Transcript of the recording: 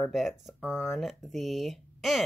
Bits on the end.